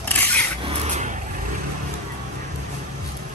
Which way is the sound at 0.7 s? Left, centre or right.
Centre.